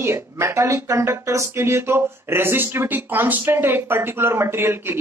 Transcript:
है। Metallic conductors के लिए तो रेजिस्टिविटी कांस्टेंट है एक पर्टिकुलर मटेरियल के लिए।